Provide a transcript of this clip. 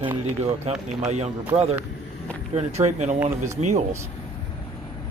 Opportunity to accompany my younger brother during the treatment of one of his mules.